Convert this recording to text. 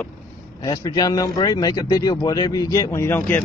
Ask for John Milton Berry. Make a video of whatever you get when you don't get.